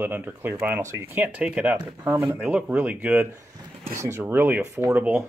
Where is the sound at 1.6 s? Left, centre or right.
Right.